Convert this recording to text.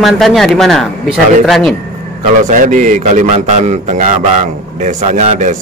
Kalimantannya di mana? Bisa diterangin? Kalau saya di Kalimantan Tengah, Bang. Desanya